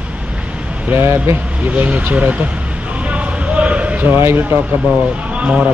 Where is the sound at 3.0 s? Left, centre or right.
Right.